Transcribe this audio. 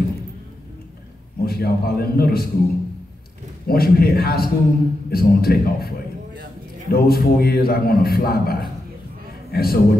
Most of y'all probably in middle school. Once you hit high school, it's gonna take off for you. Those 4 years are gonna fly by. And so what